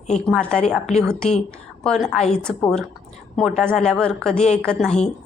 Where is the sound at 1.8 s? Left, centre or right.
Centre.